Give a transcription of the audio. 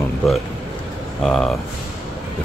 But if